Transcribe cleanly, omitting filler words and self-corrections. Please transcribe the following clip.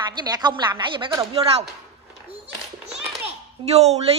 Làm chứ mẹ không làm, nãy giờ mẹ có đụng vô đâu. Vô lý.